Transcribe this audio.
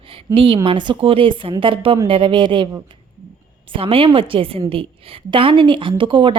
నీ మనసు కోరే సందర్భం నెరవేరే సమయం వచ్చేసింది. దానిని అందుకోవడానికి.